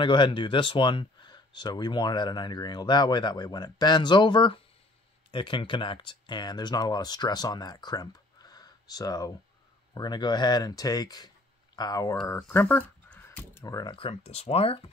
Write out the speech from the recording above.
Going to go ahead and do this one. So we want it at a 9-degree angle that way. That way when it bends over, it can connect and there's not a lot of stress on that crimp. So we're going to go ahead and take our crimper. We're going to crimp this wire.